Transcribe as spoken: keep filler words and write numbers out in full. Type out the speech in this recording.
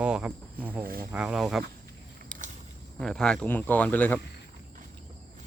ครับโอ้โหมะพร้าวเราครับ ทากตรงมังกรไปเลยครับ